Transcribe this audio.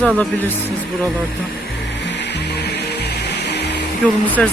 Alabilirsiniz buralardan. Yolumuz her